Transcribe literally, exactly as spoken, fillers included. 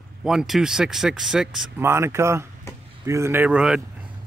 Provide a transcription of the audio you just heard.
one two six six six Monica. View the neighborhood.